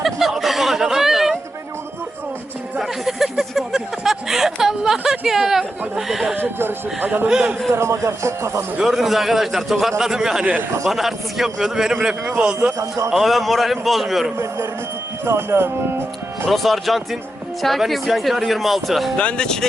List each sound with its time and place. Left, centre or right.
0.0 s a sound: centre
2.7 s a sound: centre
5.2 s speech: centre
6.3 s speech: right
7.3 s a man's voice: centre
7.7 s speech: right
8.8 s a man's voice: centre
13.1 s speech: centre
15.2 s speech: right
16.5 s speech: centre
19.1 s speech: centre